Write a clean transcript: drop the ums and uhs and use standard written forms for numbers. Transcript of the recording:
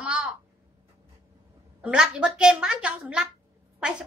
មកសម្លាប់ជីវិតគេមិនបានចង់សម្លាប់។